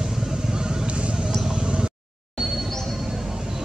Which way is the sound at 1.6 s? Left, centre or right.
Right.